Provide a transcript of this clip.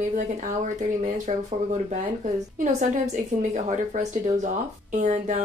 Maybe like an hour or 30 minutes right before we go to bed, because, you know, sometimes it can make it harder for us to doze off. And